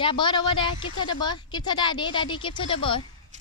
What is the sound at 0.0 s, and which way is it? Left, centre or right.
A woman's voice, centre.